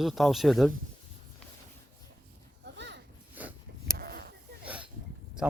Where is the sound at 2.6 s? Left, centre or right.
Right.